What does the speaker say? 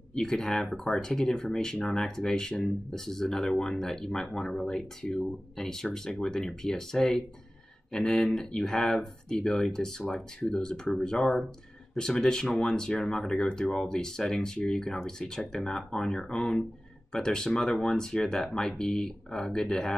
You could have required ticket information on activation. This is another one that you might want to relate to any service ticket within your PSA. And then you have the ability to select who those approvers are. There's some additional ones here, and I'm not going to go through all of these settings here. You can obviously check them out on your own, but there's some other ones here that might be good to have.